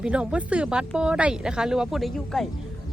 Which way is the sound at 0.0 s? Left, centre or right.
Centre.